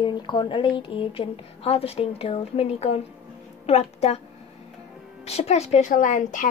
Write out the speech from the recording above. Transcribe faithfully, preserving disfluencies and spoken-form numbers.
Unicorn, Elite Agent, Harvesting Tools, Minigun, Raptor, Suppressed Pistol and